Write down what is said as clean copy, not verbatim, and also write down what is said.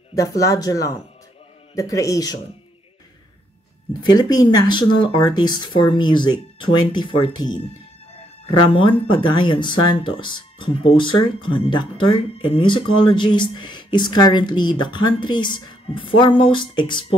The Flagellant, The Creation. Philippine National Artist for Music 2014. Ramon Pagayon Santos, composer, conductor, and musicologist, is currently the country's foremost